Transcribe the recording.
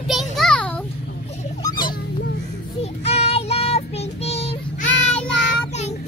Bingo! See, I love pink team. I love pink.